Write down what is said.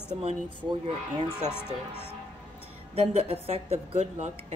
Testimony for your ancestors. Then the effect of good luck.